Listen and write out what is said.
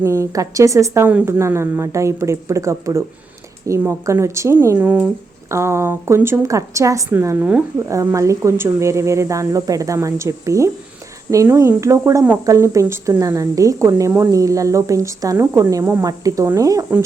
Cut చేసేస్తూ ఉంటున్నాను అనమాట ఇప్పుడు ఎప్పటికప్పుడు. ఈ మొక్కను వచ్చి నేను కొంచెం కట్ చేస్తున్నాను, మళ్ళీ కొంచెం వేరే వేరే దానిలో పెడదామని చెప్పి. నేను ఇంట్లో కూడా మొక్కల్ని పెంచుతున్నానండి. కొన్నేమో నీళ్ళల్లో పెంచుతాను, కొన్నేమో మట్టితోనే.